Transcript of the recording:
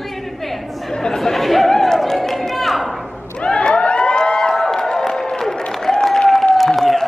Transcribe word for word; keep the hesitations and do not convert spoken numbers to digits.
In advance. Two, three, go! Yeah.